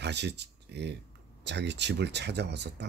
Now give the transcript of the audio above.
다시 자기 집을 찾아와서.